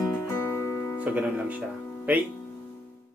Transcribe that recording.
So, ganun lang siya. Okay?